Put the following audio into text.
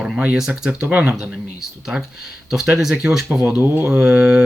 Forma jest akceptowalna w danym miejscu, tak? To wtedy z jakiegoś powodu.